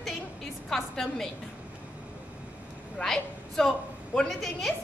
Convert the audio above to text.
Thing is custom made, right? So only thing is